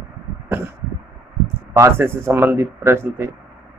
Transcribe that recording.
भाषा से संबंधित प्रश्न थे।